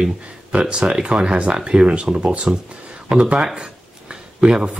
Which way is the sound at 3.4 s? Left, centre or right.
Right.